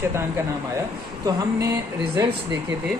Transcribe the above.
शैतान का नाम आया तो हमने रिजल्ट्स देखे थे।